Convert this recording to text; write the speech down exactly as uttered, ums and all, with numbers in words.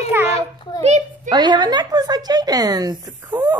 Oh, you have a necklace like Jaden's. Cool.